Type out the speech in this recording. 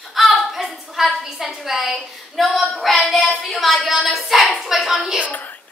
All the presents will have to be sent away. No more grand airs for you, my girl. No servants to wait on you.